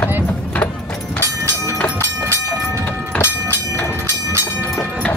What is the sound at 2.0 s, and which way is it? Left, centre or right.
Train, right.